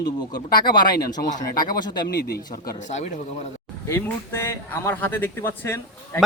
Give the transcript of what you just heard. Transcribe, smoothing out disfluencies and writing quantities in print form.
উপভোগ করবো। টাকা বাড়াই নেন, সমস্যা নেই, টাকা পয়সা তো এমনিই দেই সরকার। এই মুহূর্তে আমার হাতে দেখতে পাচ্ছেন।